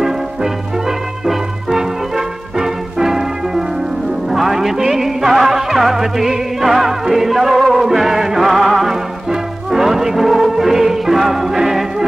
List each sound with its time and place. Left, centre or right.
0.0 s music: centre